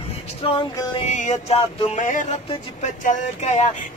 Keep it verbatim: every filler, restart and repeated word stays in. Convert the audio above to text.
Strongly ये जादू मेरा तुझ पे चल गया।